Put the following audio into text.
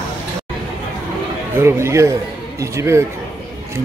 여러분, 이게 이 집의.